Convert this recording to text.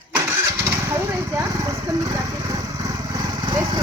हळू रेस द्या, बस कमी जाते. रेस.